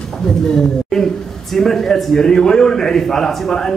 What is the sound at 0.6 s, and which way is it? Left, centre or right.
A man's voice, centre.